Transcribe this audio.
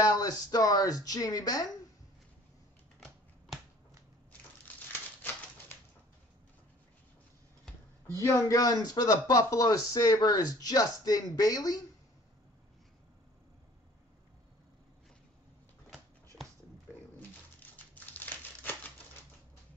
Dallas Stars, Jamie Benn. Young Guns for the Buffalo Sabres, Justin Bailey. Justin Bailey.